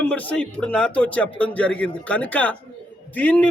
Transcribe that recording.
Members ఇప్పుడు నాతో చెప్పడం జరిగింది. కనుక దీన్ని